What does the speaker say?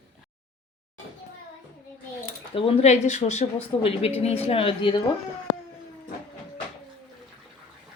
তো বন্ধুরা, এই যে সর্ষে পোস্ত বেটে নিয়েছিলাম, এবার দিয়ে দেবো।